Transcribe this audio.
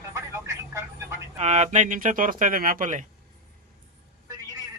15 ನಿಮಿಷ ತೋರಿಸ್ತಾ ಇದೆ ಮ್ಯಾಪಲ್ಲಿ.